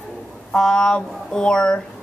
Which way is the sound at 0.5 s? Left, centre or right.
Centre.